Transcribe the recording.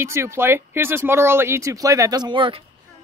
E2 Play. Here's this Motorola E2 Play that doesn't work.